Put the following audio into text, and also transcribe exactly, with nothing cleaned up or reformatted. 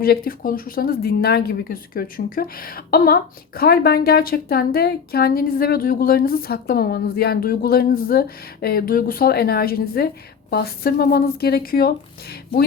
Objektif konuşursanız dinler gibi gözüküyor çünkü. Ama kalben gerçekten de kendinizde ve duygularınızı saklamamanız, yani duygularınızı, e, duygusal enerjinizi bastırmamanız gerekiyor. Bu